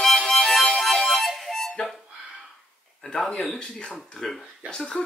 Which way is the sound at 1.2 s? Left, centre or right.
Centre.